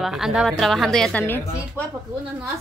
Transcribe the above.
Andaba trabajando ella también. Sí, pues, porque uno no hace.